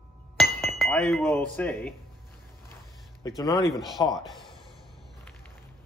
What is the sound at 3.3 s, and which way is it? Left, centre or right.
Speech, centre.